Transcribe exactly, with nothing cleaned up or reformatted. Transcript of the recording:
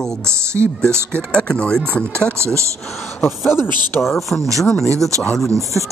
Old Sea Biscuit Echinoid from Texas, a feather star from Germany that's one hundred fifty.